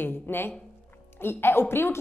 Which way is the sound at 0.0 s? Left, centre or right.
Left.